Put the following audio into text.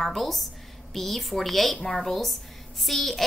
Marbles, B, 48 marbles, C,